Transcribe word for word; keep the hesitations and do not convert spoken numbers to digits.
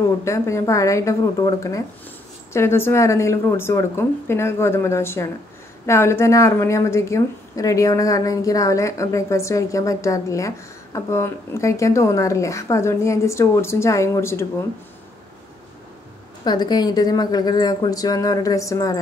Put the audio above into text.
Fruit. അപ്പോൾ ഞാൻ പഴമായിട്ടാണ് fruit കൊടുക്കണേ. ചില ദിവസം വേറെ എന്തെങ്കിലും ഫ്രൂട്ട്സ് കൊടുക്കും. പിന്നെ ഗോതമ്പ് ദോശയാണ്. രാവിലെ തന്നെ ആറ് മണിയാകുമ്പോഴത്തേക്കും റെഡി ആവണ കാരണം എനിക്ക് രാവിലെ ബ്രേക്ക്ഫാസ്റ്റ് കഴിക്കാൻ പറ്റാറില്ല. അപ്പോൾ കഴിക്കാൻ തോന്നാറില്ല. അപ്പോൾ അതുകൊണ്ട് ഞാൻ ജസ്റ്റ് ഓട്സും ചായയും കുടിച്ചിട്ട് പോകും. അപ്പോൾ അത് കഴിഞ്ഞിട്ട് മക്കൾക്ക് കുളിച്ച് വന്ന് അവരുടെ ഡ്രസ്സ് മാറാം.